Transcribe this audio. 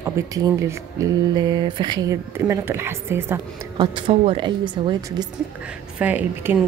للرقبتين، للفخاد، المناطق الحساسة، هتفور اي سواد في جسمك. فال baking.